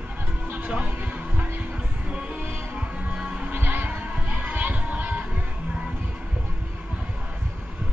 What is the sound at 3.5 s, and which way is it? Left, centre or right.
Music, right.